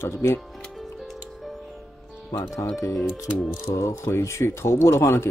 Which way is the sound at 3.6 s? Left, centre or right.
Left.